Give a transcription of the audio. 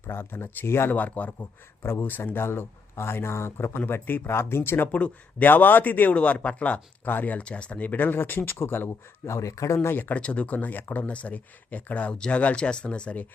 ప్రార్థన చేయాలి వారి కొరకు. ప్రభు సంధానంలో ఆయన కృపను బట్టి ప్రార్థించినప్పుడు దేవాతి దేవుడు వారి పట్ల కార్యాలు చేస్తాడు. నీ బిడ్డలు రక్షించుకోగలవు. వారు ఎక్కడున్నా, ఎక్కడ చదువుకున్నా, ఎక్కడున్నా సరే, ఎక్కడ ఉద్యోగాలు చేస్తున్నా సరే.